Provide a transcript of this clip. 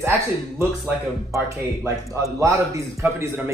It actually looks like an arcade. Like a lot of these companies that are making